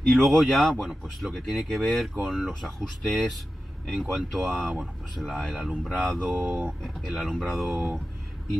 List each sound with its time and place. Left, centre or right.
0.0 s speech: centre
5.7 s speech: centre
6.0 s speech: centre
6.3 s speech: right
6.8 s speech: centre
7.7 s speech: right